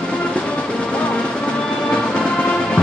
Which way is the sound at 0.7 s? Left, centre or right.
Left.